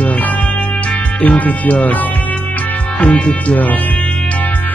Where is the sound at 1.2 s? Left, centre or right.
Left.